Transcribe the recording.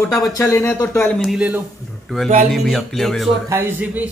छोटा बच्चा लेना है तो 12 मिनी ले लो। 12 मिनी भी आपके लिए अवेलेबल है। 128 GB।